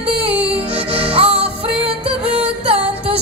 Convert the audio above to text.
À frente de tanta.